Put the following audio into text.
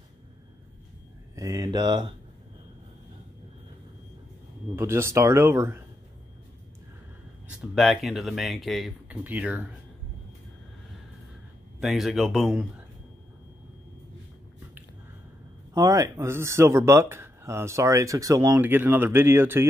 And we'll just start over. It's the back end of the man cave computer. Things that go boom. All right, this is Silverbuck. Sorry it took so long to get another video to you.